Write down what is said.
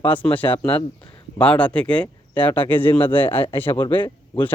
5 মাসে আপনার 12টা থেকে 13টা কেজির মধ্যে আইসা পড়বে। গুলশা।